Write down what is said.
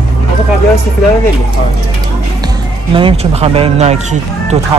از قبلی سفیدا رو نمی‌خوام. من چون می‌خوام بریم نایکی دو.